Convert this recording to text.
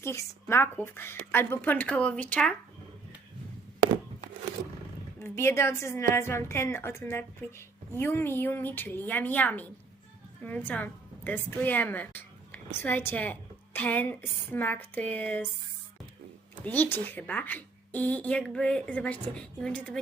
Smaków albo pączka Łowicza. W Biedronce znalazłam ten oto napój Yumi Yumi, czyli Yami Yami. No co, testujemy. Słuchajcie, ten smak to jest liczi chyba. I jakby, zobaczcie, nie wiem, czy to